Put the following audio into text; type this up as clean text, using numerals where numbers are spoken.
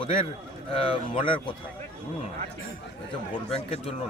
ওদের মনের কথা, এটা ভোট ব্যাংকের জন্য।